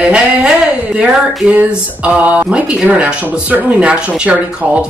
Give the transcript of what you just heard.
Hey, hey, hey! There is, might be international, but certainly national charity called